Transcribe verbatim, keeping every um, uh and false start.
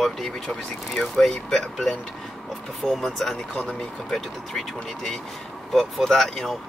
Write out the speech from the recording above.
D, which obviously give you a way better blend of performance and economy compared to the three twenty D. But for that, you know,